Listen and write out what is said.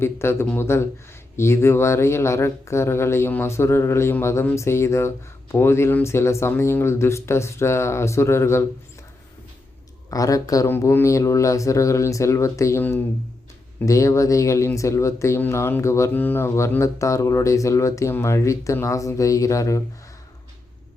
ஆரம்பித்தது முதல் இதுவரையில் அரக்கர்களையும் அசுரர்களையும் வதம் செய்த போதிலும் சில சமயங்களில் துஷ்ட அசுரர்கள் அரக்கரும் பூமியில் உள்ள அசுரர்களின் செல்வத்தையும் தேவதைகளின் செல்வத்தையும் நான்கு வர்ணத்தார்களுடைய செல்வத்தையும் அழித்து நாசம் செய்கிறார்கள்.